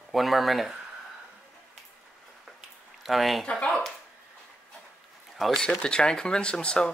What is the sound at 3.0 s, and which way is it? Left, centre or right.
Speech, centre.